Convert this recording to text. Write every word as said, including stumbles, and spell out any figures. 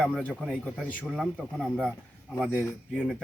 আমরা যখন এই কথাটি শুনলাম, তখন আমরা আমাদের প্রিয় নেতা।